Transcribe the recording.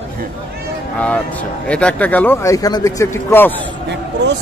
হ্যাঁ। আচ্ছা, এটা একটা গেল। এইখানে দেখছি একটি ক্রস। হ্যাঁ, ক্রস।